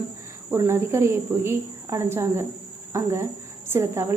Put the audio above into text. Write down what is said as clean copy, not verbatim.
ஒரு நதிக்கரையை போய் அடைஞ்சாங்க. அங்கே சில தவளை.